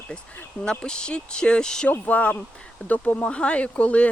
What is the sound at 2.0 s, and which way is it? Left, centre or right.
Speech, left.